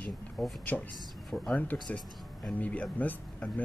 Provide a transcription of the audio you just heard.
Of choice for iron toxicity and may be administered.